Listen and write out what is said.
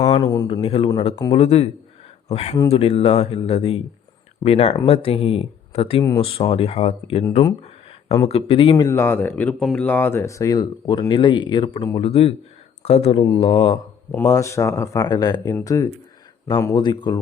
ஒன்று நிகழ்வு நடக்கும் பொழுது அல்ஹம்துலில்லாஹில்லதி பினஅமதிஹி ததிம்மு ஸாலிஹாத் என்றும், நமக்கு பிரியமில்லாத விருப்பமில்லாத செயல் ஒரு நிலை ஏற்படும் பொழுது கதருல்லாஹ் வமா ஷாஅ ஃபஅல என்று நாம் ஓதிக்கொள்வோம்.